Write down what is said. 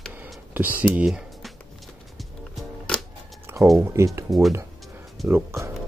to see how it would look.